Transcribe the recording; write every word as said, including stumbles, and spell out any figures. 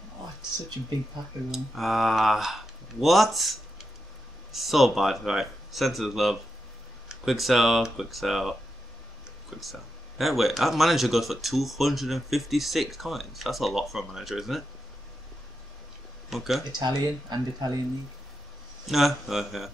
Oh, it's such a big pack as well. Ah, what? So bad, right. Send to the club. Quick sell, quick sell, quick sell. Yeah, wait, that manager goes for two hundred and fifty-six coins. That's a lot for a manager, isn't it? Okay. Italian and Italian league. No, oh, yeah.